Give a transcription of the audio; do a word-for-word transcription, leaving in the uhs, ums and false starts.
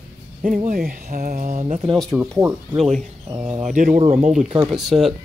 Anyway, uh, nothing else to report, really. Uh, I did order a molded carpet set.